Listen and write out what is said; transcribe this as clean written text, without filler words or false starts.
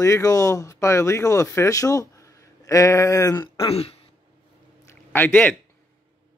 By a legal official? And I did.